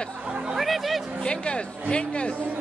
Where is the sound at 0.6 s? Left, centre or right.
Centre.